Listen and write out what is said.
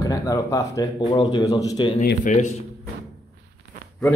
Connect that up after, but what I'll do is I'll just do it in here first. Run